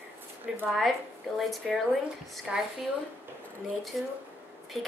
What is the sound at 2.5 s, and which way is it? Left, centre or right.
Speech, centre.